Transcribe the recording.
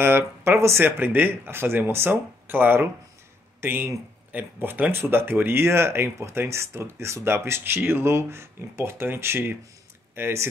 Para você aprender a fazer emoção, claro, é importante estudar teoria, é importante estudar o estilo, é importante se